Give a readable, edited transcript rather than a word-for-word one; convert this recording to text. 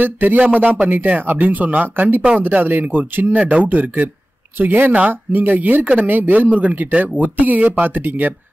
தெரியாம தான் பண்ணிட்டேன் அப்படின்னு சொன்னா கண்டிப்பா வந்துட்டு அதுல எனக்கு ஒரு சின்ன டவுட் இருக்கு. ஸோ ஏன்னா நீங்க ஏற்கனவே வேல்முருகன் கிட்ட ஒத்திகையே பார்த்துட்டீங்க.